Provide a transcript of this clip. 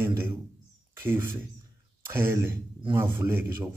Ukhife, chele, ungavuleki nje.